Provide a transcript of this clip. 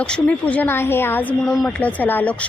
लक्ष्मीपूजन आहे आज, म्हणून म्हटलं चला.